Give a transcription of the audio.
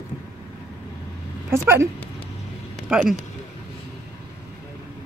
Press the button. Button.